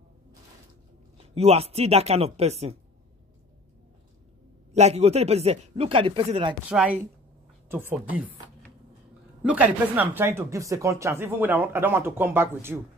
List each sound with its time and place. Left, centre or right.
1.1 s speech: right
4.7 s speech: right
6.7 s speech: centre
9.4 s speech: centre